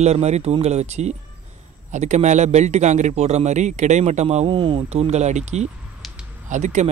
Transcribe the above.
Pillar மாதிரி தூண்களை வச்சு அதுக்கு மேலே பெல்ட்டு காங்கிரீட் போடுற மாதிரி கிடைமட்டமாகவும் தூண்களை அடுக்கி அதுக்கு.